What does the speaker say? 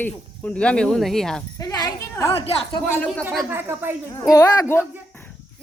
કુંડિયામાં એવું નહીં. હા. હા, તે આસોપાલવ કપાઈ. ઓવા.